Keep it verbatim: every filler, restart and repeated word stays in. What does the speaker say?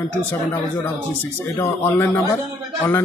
Two seven double zero double three six, এটা online number, online.